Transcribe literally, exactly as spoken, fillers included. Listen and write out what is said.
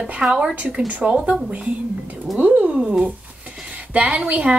The power to control the wind. Ooh. Then we have